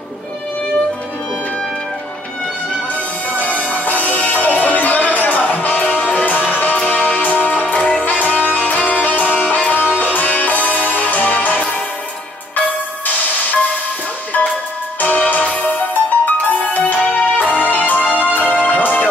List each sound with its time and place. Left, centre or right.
2.9 s music: left
15.0 s music: left